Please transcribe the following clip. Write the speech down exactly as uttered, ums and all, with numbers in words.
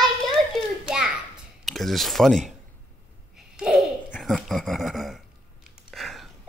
Why you do that? Because it's funny.